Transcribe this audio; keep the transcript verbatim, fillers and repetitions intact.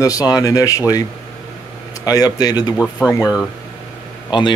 This on initially, I updated the work firmware on the